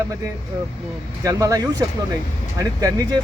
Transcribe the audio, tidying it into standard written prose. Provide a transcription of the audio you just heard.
मध्ये जन्माला येऊ शकलो नाही आणि त्यांनी जे.